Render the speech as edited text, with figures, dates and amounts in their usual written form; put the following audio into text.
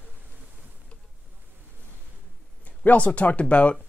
We also talked about